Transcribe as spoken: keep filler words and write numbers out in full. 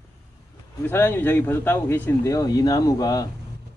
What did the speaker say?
우리 사장님이 저기 버섯 따고 계시는데요. 이 나무가.